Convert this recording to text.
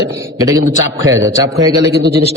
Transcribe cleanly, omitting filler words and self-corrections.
এটা কিন্তু চাপ খেয়ে যায়, চাপ খেয়ে গেলে কিন্তু জিনিসটা।